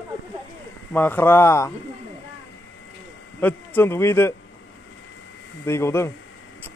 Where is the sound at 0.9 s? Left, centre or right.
Centre.